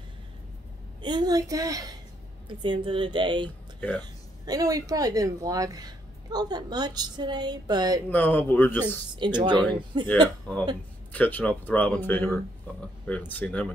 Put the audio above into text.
And like that, it's the end of the day. Yeah. I know we probably didn't vlog all that much today, but no, but we're just enjoying. Yeah, catching up with Rob and Favor. We haven't seen them.